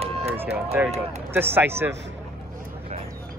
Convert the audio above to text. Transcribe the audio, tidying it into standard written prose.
There we go. There we go. Decisive.